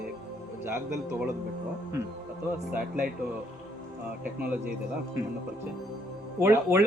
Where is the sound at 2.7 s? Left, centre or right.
Centre.